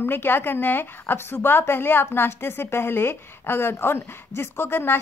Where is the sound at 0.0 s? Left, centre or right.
Left.